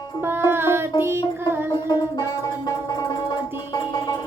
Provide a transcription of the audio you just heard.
বাদি খাল নদী।